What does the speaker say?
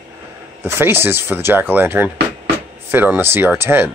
The faces for the jack-o'-lantern fit on the CR10.